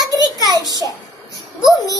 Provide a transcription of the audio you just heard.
Agriculture. Bhoomi.